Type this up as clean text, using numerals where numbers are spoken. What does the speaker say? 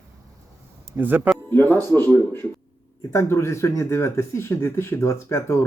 Для нас важливо, щоб І так, друзі, сьогодні 9 січня 2025